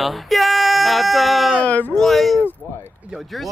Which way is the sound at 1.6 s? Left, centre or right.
Left.